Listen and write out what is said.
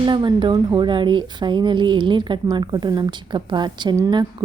ಎಲ್ಲ ಒಂದು ರೌಂಡ್ ಓಡಾಡಿ ಫೈನಲಿ ಎಳ್ನೀರು ಕಟ್ ಮಾಡಿಕೊಟ್ರು ನಮ್ಮ ಚಿಕ್ಕಪ್ಪ. ಚೆನ್ನಾಗಿ.